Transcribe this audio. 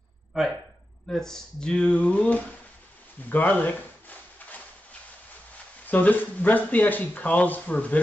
All right, let's do garlic. So this recipe actually calls for bitter.